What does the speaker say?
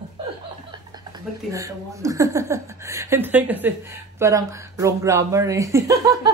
Ba't tinatawanan? Hindi kasi parang wrong grammar eh.